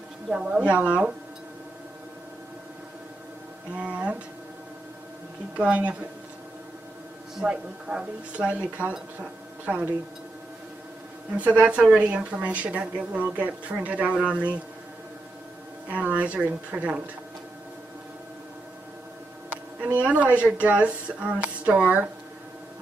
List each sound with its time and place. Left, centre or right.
0.3 s speech: centre
3.7 s speech: centre
5.6 s speech: centre
7.3 s speech: centre
11.3 s speech: centre
15.9 s speech: right
19.5 s a woman's voice: right